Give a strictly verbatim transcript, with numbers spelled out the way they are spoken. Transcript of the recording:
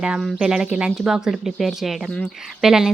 పిల్లలకి లంచ్ బాక్సులు ప్రిపేర్ చేయడం, పిల్లల్ని.